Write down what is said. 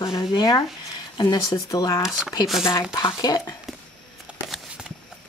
Photo there. And this is the last paper bag pocket.